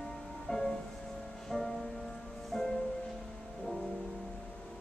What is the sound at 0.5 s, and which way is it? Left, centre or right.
Music, centre.